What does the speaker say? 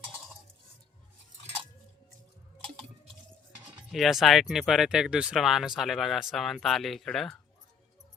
या साईडनी परत एक दुसरं माणूस आले बघा, समंत आले इकडं.